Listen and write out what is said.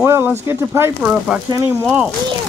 Well, let's get the paper up. I can't even walk.